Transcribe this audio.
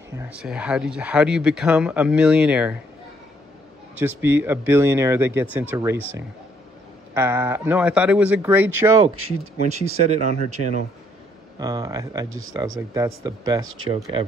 I say, how do you become a millionaire? Just be a billionaire that gets into racing. No, I thought it was a great joke. When she said it on her channel, I was like, that's the best joke ever.